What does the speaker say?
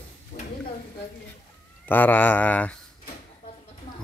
Tara.